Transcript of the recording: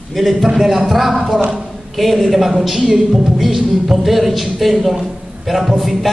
Nella trappola che le demagogie, i populismi, i poteri ci tendono per approfittare.